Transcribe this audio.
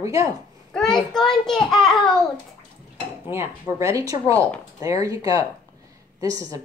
Here we go. Grandma's going to get out. Yeah, we're ready to roll. There you go. This is a